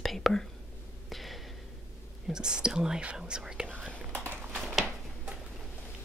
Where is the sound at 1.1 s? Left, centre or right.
Centre.